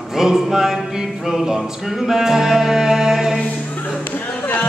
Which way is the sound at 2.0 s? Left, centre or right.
Centre.